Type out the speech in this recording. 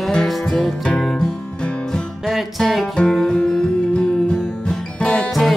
Yesterday, I take you, I take.